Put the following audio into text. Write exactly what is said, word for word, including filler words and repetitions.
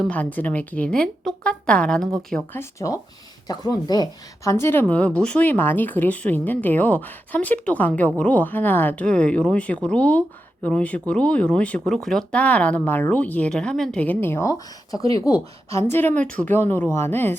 반지름의 길이는 똑같다라는 거 기억하시죠? 자, 그런데 반지름을 무수히 많이 그릴 수 있는데요. 삼십 도 간격으로 하나, 둘, 요런 식으로 요런 식으로 요런 식으로 그렸다라는 말로 이해를 하면 되겠네요. 자, 그리고 반지름을 두 변으로 하는